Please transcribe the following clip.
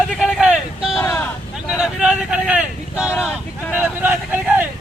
ವಿರೋಧಿಗಳಿಗೆ, Kannada ವಿರೋಧಿಗಳಿಗೆ, Kannada ವಿರೋಧಿಗಳಿಗೆ.